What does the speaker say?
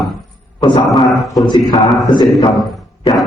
ก็สามารถขนสินค้าเกษตรกรรมจาก